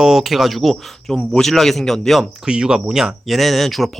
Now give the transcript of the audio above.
해가지고 좀 모질라게 생겼는데요. 그 이유가 뭐냐? 얘네는 주로